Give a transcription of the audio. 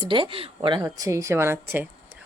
Day ওরা হচ্ছে ইসে বানাচ্ছে।